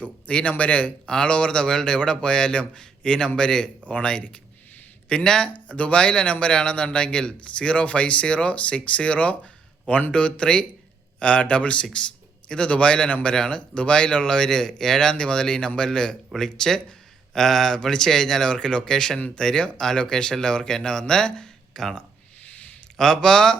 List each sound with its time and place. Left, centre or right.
0.3 s speech: left
1.0 s a man's voice: left
5.0 s speech: left
5.5 s speech: left
5.9 s a man's voice: left
21.7 s speech: centre
22.4 s a sound: left
23.0 s speech: centre